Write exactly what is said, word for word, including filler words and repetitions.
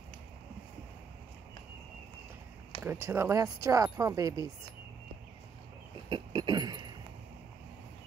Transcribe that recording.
Good to the last drop, huh, babies?